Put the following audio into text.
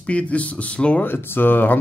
Speed is slower, it's